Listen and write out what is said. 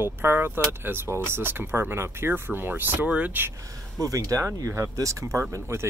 Power outlet, as well as this compartment up here for more storage. Moving down, you have this compartment with a